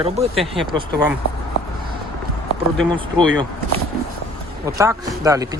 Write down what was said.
Робити. Я просто вам продемонструю отак. Далі.